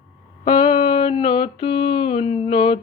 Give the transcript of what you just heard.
আর নতুন।